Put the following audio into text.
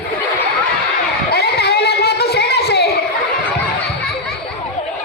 અરે, તારે નાકમાં તો શેડ હશે.